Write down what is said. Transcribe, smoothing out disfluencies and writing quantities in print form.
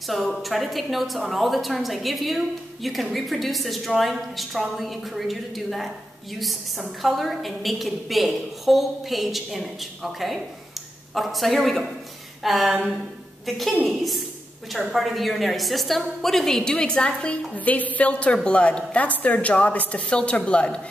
So try to take notes on all the terms I give you. You can reproduce this drawing. I strongly encourage you to do that. Use some color and make it big, whole page image, okay? Okay, so here we go. The kidneys, which are part of the urinary system, what do they do exactly? They filter blood. That's their job, is to filter blood.